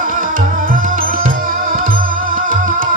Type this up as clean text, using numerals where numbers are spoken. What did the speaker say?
(no speech)